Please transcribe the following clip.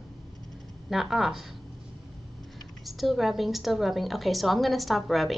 Not off. Still rubbing, still rubbing. Okay, so I'm going to stop rubbing.